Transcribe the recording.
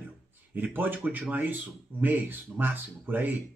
Ele pode continuar isso um mês, no máximo, por aí?